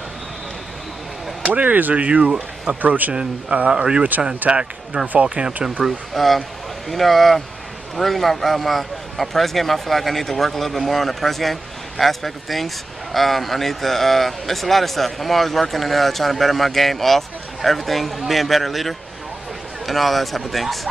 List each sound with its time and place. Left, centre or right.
1.4 s speech: right
2.0 s speech: right
2.8 s speech: right
3.7 s speech: centre
4.4 s speech: right
5.2 s speech: right
6.1 s speech: centre